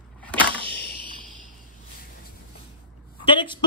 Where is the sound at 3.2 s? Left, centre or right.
Centre.